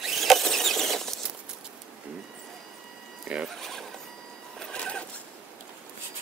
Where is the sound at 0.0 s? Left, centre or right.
Centre.